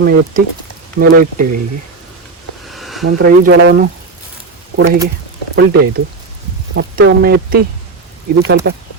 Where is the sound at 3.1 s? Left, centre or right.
Right.